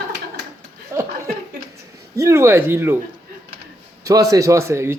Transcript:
일로 가야지, 일로. 좋았어요, 좋았어요.